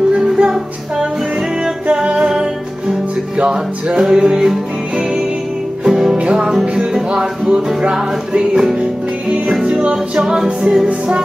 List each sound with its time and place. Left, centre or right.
0.1 s music: centre
3.3 s music: right
4.0 s music: centre
6.1 s music: right
6.4 s music: centre
10.1 s a capella: centre
10.9 s music: centre